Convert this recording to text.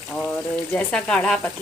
और जैसा गाढ़ा पतला।